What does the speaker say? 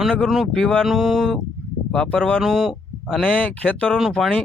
ભાવનગરનું પીવાનું, વાપરવાનું અને ખેતરોનું પાણી.